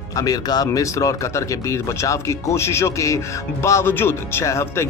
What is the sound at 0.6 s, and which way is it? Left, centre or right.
Speech, left.